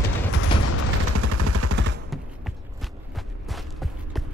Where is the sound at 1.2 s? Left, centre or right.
Right.